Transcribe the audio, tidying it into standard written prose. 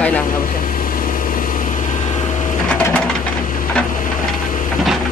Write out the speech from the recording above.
Kailangan ba siya?